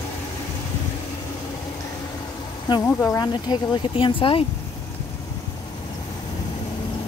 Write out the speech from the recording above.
And we'll go around and take a look at the inside.